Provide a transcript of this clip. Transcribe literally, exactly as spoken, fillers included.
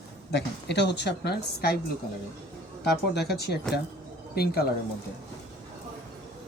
দেখেন, এটা হচ্ছে আপনার স্কাই ব্লু কালারের। তারপর দেখাচ্ছি একটা পিঙ্ক কালারের মধ্যে।